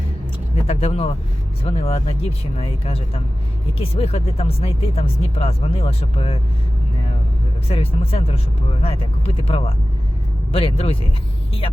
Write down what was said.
Не так давно дзвонила одна дівчина і каже, там якісь виходи там знайти, там з Дніпра дзвонила, щоб в сервісному центру, щоб, знаєте, купити права. Блін, друзі, я